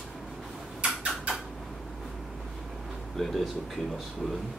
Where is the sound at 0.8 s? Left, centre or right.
Centre.